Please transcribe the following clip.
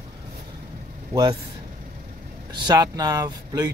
With sat nav,